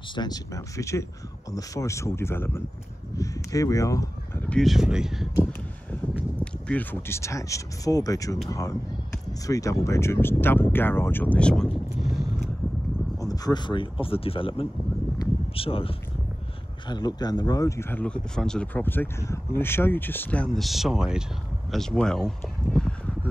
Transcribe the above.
Stansted Mountfitchet on the Forest Hall development. Here we are at a beautiful detached four-bedroom home, three double bedrooms, double garage on this one, on the periphery of the development. So, you've had a look down the road, you've had a look at the front of the property. I'm going to show you just down the side as well.